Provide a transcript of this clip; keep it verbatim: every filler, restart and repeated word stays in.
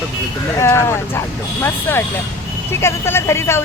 एकदम नाही का, छान वाटत छान. एकदम. मस्त वाटलं. ठीक आहे, तर चला घरी जाऊ.